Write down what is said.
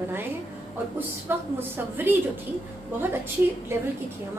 बनाए हैं और उस वक्त मुसव्वरी जो थी बहुत अच्छी लेवल की थी।